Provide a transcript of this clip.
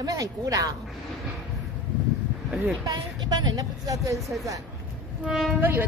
有没有很古老？而且一般人都不知道这是车站，都以为。